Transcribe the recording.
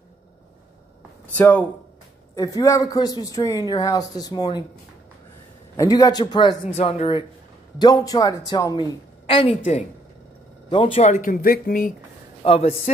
So, if you have a Christmas tree in your house this morning and you got your presents under it, don't try to tell me anything. Don't try to convict me of a sin.